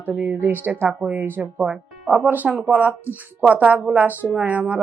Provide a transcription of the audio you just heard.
তুমি রেস্টে থাকো, এইসব কয়। অপারেশন করার কথা বলার সময় আমার।